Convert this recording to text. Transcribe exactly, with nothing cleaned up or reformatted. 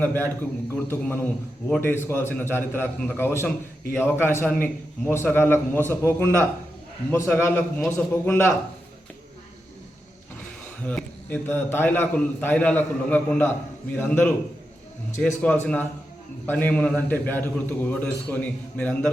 బ్యాట్కు గుర్తుకు మనం ఓటు వేసుకోవాల్సిన చారిత్రాత్మక అవసరం. ఈ అవకాశాన్ని మోసగాళ్లకు మోసపోకుండా మోసగాళ్లకు మోసపోకుండా ఈ త- తాయిలాకు తాయిలాలకు లొంగకుండా మీరందరూ చేసుకోవాల్సిన పని ఏమున్నదంటే బ్యాట్ గుర్తుకు ఓటు వేసుకొని మీరందరూ.